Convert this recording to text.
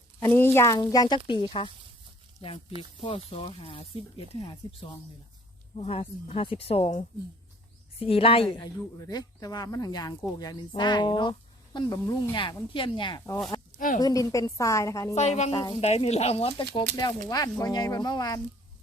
อันนี้ยางจักปีคะ อย่างปีพ่อสอ51 52เลยล่ะ 52 4 ไร่ อายุเลยเด้แต่ว่ามันทางยางโคกยางดินทรายเนาะมันบำรุงยากมันเทียนยาก อ๋อ เออ พื้นดินเป็นทรายนะคะนี่ ใส่วัง ยางทราย ใดนี่ละหัวตะกบแล้วหมู่บ้านบ่ใหญ่เพิ่นเมื่อวาน